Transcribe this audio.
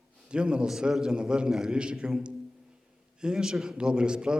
Діл милосердя, навернення грішників і інших добрих справ.